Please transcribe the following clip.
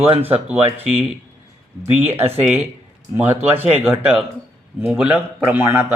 जीवनसत्वाची बी असे महत्त्वाचे घटक मुबलक प्रमाणात.